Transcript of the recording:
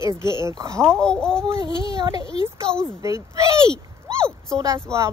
It's getting cold over here on the East Coast, baby. Woo! So that's why I'm